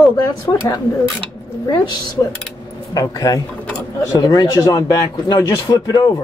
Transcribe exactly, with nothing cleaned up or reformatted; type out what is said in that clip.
Oh, that's what happened. The wrench slipped. Okay. So the wrench is on backward. No, just flip it over.